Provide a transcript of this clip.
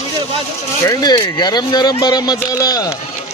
రండి, గరం గరం బరం మసాలా.